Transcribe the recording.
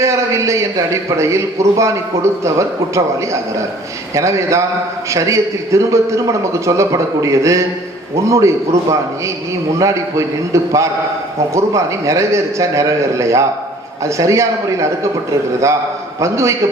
நிறைவேறவில்லை என்ற அடிப்படையில் குர்பானி கொடுத்தவர் குற்றவாளி ஆகிறார். எனவேதான் ஷரியத்தில் திரும்ப திரும்ப நமக்கு சொல்லப்படக்கூடியது, உன்னுடைய குர்பானியை நீ முன்னாடி போய் நின்று பார், உன் குர்பானி நிறைவேறிச்சா நிறைவேறலையா, அது சரியான முறையில் அறுக்கப்பட்டிருக்கிறதா, பங்கு வைக்க.